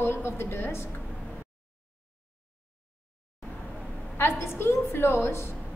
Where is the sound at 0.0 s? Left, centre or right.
Left.